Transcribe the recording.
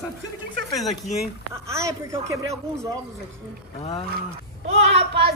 O que você fez aqui, hein? Ah, é porque eu quebrei alguns ovos aqui. Ah. Ô, rapaziada.